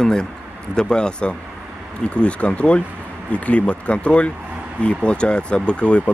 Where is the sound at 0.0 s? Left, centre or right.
Centre.